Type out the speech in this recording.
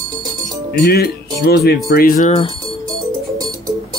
You're supposed to be Freezer.